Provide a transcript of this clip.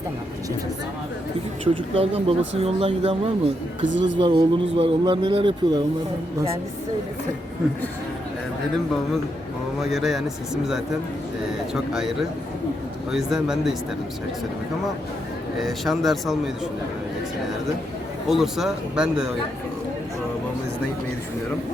Açıkçası. Peki çocuklardan babasının yolundan giden var mı? Kızınız var, oğlunuz var. Onlar neler yapıyorlar? Onlardan bahsedin. Kendisi söylesin. Benim babama göre yani sesim zaten çok ayrı. O yüzden ben de isterdim şarkı söylemek ama şan dersi almayı düşünüyorum önümüzdeki senelerde. Olursa ben de babamın izine gitmeyi düşünüyorum.